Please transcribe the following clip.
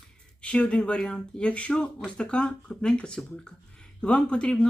Ще один варіант. Якщо ось така крупненька цибулька, вам потрібно